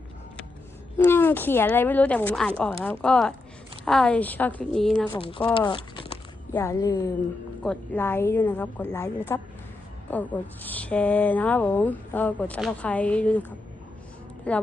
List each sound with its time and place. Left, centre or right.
0.9 s speech: centre
5.1 s a woman's voice: centre
5.5 s a sound: centre
6.5 s a woman's voice: centre
14.5 s speech: centre